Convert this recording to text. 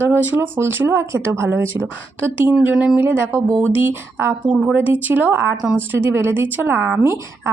হয়েছিল, ফুলছিল আর খেতেও ভালো হয়েছিল। তো তিনজনে মিলে দেখো বৌদি পুর ভরে দিচ্ছিলো আর তনুশ্রীদি বেলে দিচ্ছিলো, আমি।